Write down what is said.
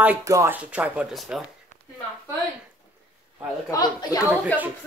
My gosh, the tripod just fell. My phone. Alright, look up your picture.